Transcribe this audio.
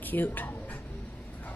Cute.